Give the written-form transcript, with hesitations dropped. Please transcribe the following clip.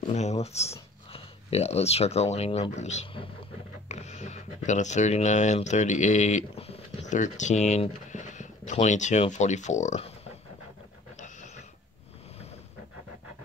Now let's check our winning numbers. We got a 39, 38, 13, 22, and 44.